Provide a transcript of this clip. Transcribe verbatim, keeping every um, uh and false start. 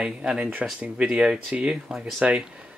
An interesting video to you. Like I say,